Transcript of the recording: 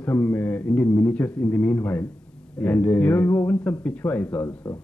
Some Indian miniatures in the meanwhile. Yes. And you have woven some pichwais also.